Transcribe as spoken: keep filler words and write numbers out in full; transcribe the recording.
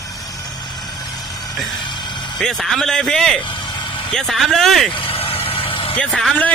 พี่สามไปเลยพี่ เกียร์สามเลย เกียร์สามเลย